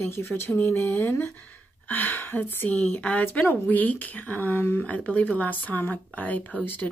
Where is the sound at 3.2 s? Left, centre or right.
Left.